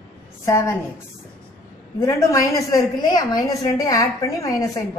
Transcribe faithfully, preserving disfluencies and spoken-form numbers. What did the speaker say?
seven x. இது ரெண்டும் மைனஸில் இருக்கு இல்லையா? மைனஸ் ரெண்டையும் ஆட் பண்ணி மைனஸ் சைன்.